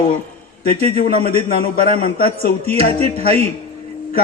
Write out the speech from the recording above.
त्याच्या जीवनामध्ये ज्ञानोबाराय म्हणतात, चौथी याची ठाई.